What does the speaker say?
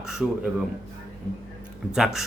ডাকসু এবং জাকসু।